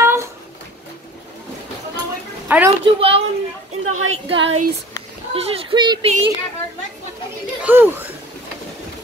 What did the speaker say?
I don't do well in the height, guys. This is creepy. Whew.